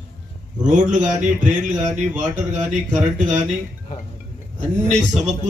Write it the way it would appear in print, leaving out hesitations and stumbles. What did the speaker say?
రోడ్లు కానీ, డ్రైన్లు కానీ, వాటర్ కానీ, కరెంటు కానీ అన్ని సమకూరు.